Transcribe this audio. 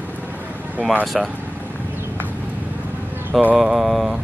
Pumasa. So,